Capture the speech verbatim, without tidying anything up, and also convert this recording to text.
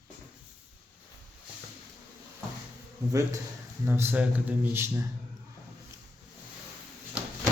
Вид на все академічне.